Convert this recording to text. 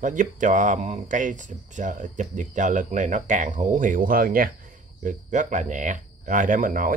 Nó giúp cho cái chụp giật trợ lực này nó càng hữu hiệu hơn nha. Rất là nhẹ. Rồi để mình nổ.